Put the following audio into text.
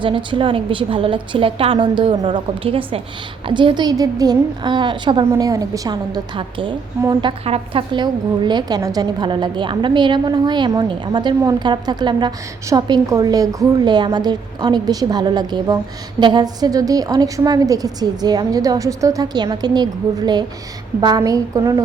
সাজানো ছিল, অনেক বেশি ভালো লাগছিল, একটা আনন্দই অন্যরকম, ঠিক আছে। যেহেতু ঈদের দিন সবার মনে অনেক বেশি আনন্দ থাকে, মনটা খারাপ থাকলেও ঘুরলে কেন জানি ভালো লাগে। আমরা মেয়েরা মনে হয় এমনই, আমাদের মন খারাপ থাকলে আমরা শপিং করলে, ঘুরলে আমাদের অনেক বেশি ভালো লাগে। এবং দেখা যাচ্ছে যদি অনেক সময় আমি দেখেছি যে আমি যদি অসুস্থও থাকি, আমাকে নিয়ে ঘুরলে বা আমি কোনো।